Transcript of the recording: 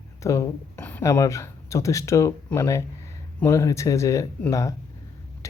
তো আমার যথেষ্ট মানে মনে হয়েছে যে না।